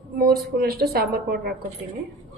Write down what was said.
3 ಸ್ಪೂನಷ್ಟು ಸಾಂಬಾರು ಪೌಡ್ರ್ ಹಾಕ್ಕೊತೀನಿ.